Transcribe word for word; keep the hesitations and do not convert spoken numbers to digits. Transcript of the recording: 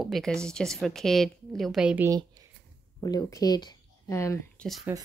Because it's just for a kid, little baby or little kid, um, just for.